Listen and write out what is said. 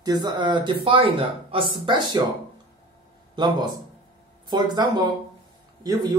define a special numbers. For example, if you